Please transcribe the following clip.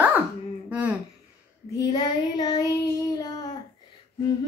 Bhilai Laila.